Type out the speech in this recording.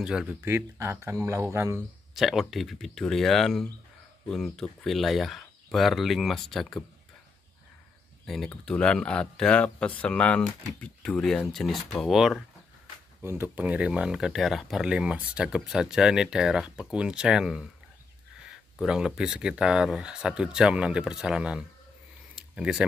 Jual bibit akan melakukan COD bibit durian untuk wilayah Barlingmascakeb. Nah, ini kebetulan ada pesanan bibit durian jenis Bawor untuk pengiriman ke daerah Barlingmascakeb saja. Ini daerah Pekuncen, kurang lebih sekitar 1 jam nanti perjalanan. Nanti saya